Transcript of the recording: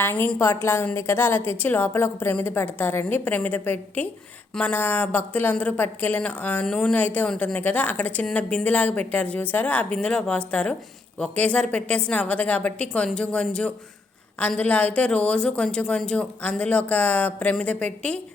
Hanging pot లాగా ఉంది కదా, అలా తెచ్చి లోపల ఒక ప్రమిద పెడతారండి. ప్రమిద పెట్టి మన భక్తులందరూ పట్టుకెళ్ళిన నూనె అయితే ఉంటుంది కదా, అక్కడ చిన్న బిందెలాగా పెట్టారు చూసారు, ఆ బిందెలో పోస్తారు. ఒకేసారి పెట్టేసిన అవ్వదు కాబట్టి కొంచెం కొంచెం అందులో అయితే రోజు కొంచెం కొంచెం అందులో ఒక ప్రమిద పెట్టి.